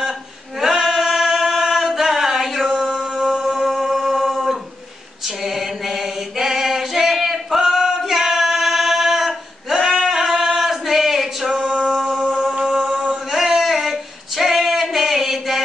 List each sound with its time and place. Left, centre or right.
0.6 s chant: centre
5.2 s a sound: centre
8.0 s singing: centre
11.5 s male singing: right
12.2 s chant: centre
13.3 s female singing: centre